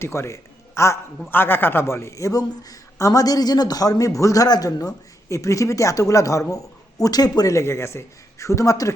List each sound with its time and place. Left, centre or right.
0.0 s a man's voice: left
1.3 s a man's voice: left
2.4 s a man's voice: left
5.3 s speech: left
7.5 s speech: left